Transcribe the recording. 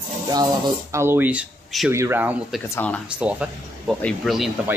I'll always show you around what the Katana has to offer, but a brilliant device.